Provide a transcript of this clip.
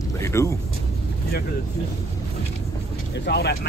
They do. You know, 'cause it's all that.